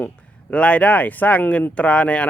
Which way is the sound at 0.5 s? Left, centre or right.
Centre.